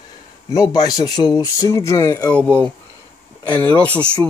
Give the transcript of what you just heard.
No bicep swivel, single joint elbow, and it also swivels.